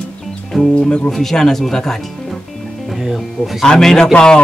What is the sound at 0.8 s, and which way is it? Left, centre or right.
Speech, left.